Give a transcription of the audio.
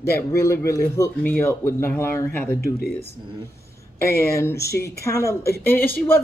That really, really hooked me up with learn how to do this. And she kind of, and she wasn't.